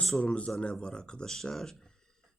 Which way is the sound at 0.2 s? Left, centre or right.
Left.